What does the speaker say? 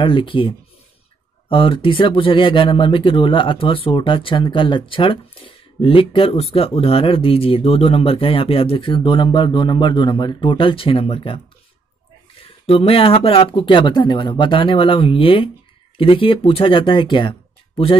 लिखिए। और तीसरा पूछा गया गा नंबर में कि रोला अथवा सोरठा छंद का लक्षण लिखकर उसका उदाहरण दीजिए। 2-2 नंबर का है, यहाँ पे आप देख सकते हैं 2 number 2 number 2 number, total 6 number का। तो मैं यहाँ पर आपको क्या बताने वाला हूँ ये कि देखिए पूछा जाता है, क्या पूछा